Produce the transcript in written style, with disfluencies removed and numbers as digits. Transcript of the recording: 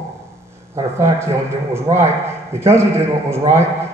Matter of fact, he only did what was right. Because he did what was right,